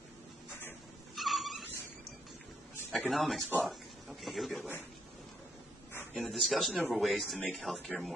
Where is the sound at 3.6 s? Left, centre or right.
Centre.